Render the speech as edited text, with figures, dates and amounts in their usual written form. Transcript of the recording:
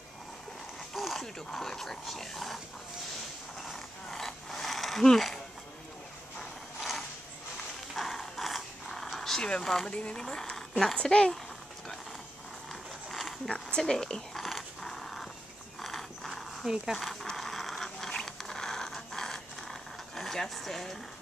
Don't do the quiver chin. She been vomiting anymore? Not today. Good. Not today. There you go. Congested.